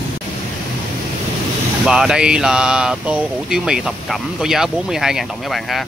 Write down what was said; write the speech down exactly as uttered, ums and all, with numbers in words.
Và đây là tô hủ tiếu mì thập cẩm có giá bốn mươi hai ngàn đồng các bạn ha.